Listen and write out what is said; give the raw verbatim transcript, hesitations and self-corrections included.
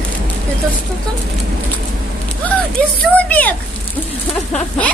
Это что там? Беззубик!